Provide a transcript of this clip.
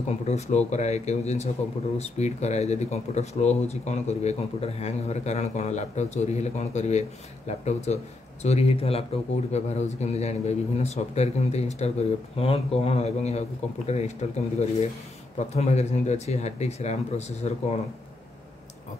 Computer slow କରାଏ, କେଉଁ ଜିନିଷ କମ୍ପ୍ୟୁଟରକୁ ସ୍ପିଡ଼ କରାଏ, ଯଦି କମ୍ପ୍ୟୁଟର ସ୍ଲୋ ହେଉଛି କ'ଣ କରିବେ, କମ୍ପ୍ୟୁଟର ହ୍ୟାଙ୍ଗ ହେବାର କାରଣ କ'ଣ, ଲ୍ୟାପଟପ୍ ଚୋରି ହେଲେ କ'ଣ କରିବେ, ଲ୍ୟାପଟପ୍ ଚୋରି ହେଇଥିବା ଲ୍ୟାପଟପ୍ କେଉଁଠି ବ୍ୟବହାର ହେଉଛି କେମିତି ଜାଣିବେ, ବିଭିନ୍ନ ସଫ୍ଟୱେର୍ କେମିତି ଇନଷ୍ଟଲ୍ କରିବେ, ଫଣ୍ଟ କ'ଣ ଏବଂ ଏହାକୁ କମ୍ପ୍ୟୁଟରରେ ଇନଷ୍ଟଲ୍ କେମିତି କରିବେ। ପ୍ରଥମ ଭାଗରେ ସେମିତି ଅଛି hard disc, RAM, processor କ'ଣ।